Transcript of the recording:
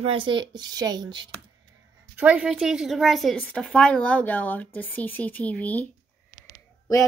Present, it's changed. 2015 to the present is the final logo of the CCTV. We